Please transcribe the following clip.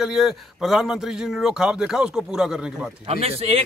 के लिए प्रधानमंत्री जी ने जो ख्वाब देखा उसको पूरा करने की बात थी। हमने एक।